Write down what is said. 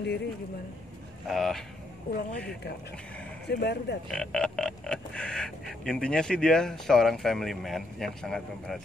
Sendiri gimana? Ulang lagi, Kak. Saya baru datang. Intinya sih dia seorang family man yang sangat memperhatikan.